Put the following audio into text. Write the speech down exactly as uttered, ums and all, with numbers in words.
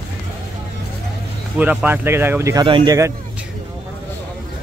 पूरा पास लेके जाकर दिखाता हूँ इंडिया गेट।